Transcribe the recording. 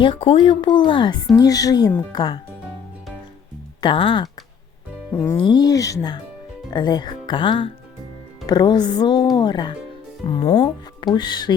Якою була сніжинка? Так, ніжна, легка, прозора, мов пушинка.